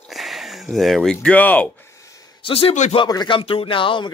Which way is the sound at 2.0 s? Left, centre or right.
Left.